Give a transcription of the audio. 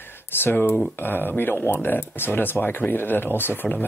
So we don't want that. So that's why I created that also for the